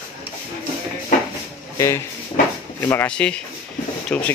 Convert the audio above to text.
Oke, terima kasih. Cukup.